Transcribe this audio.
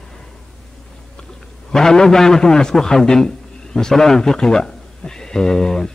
Waxaa loo baahanya marka inaan laisku khaldin masaladan fiqiga.